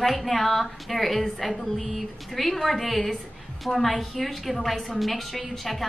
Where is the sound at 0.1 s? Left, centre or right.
Centre.